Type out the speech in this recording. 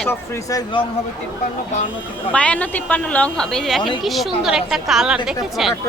সব free size, long হবে 53, 52, 53। 52, 53 long হবে। এই যে দেখেন কি সুন্দর একটা কালার, দেখেছেন?